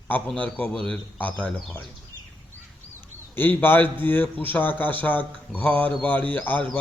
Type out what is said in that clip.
আপনার কবরের আতাইল হয়। এই বাঁশ দিয়ে পোশাক আশাক, ঘর বাড়ি, আসবাব।